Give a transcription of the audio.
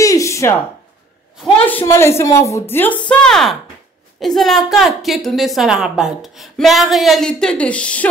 Riche. Franchement, laissez-moi vous dire ça. Ezalaka keto nde esalaka bato, mais en réalité des choses.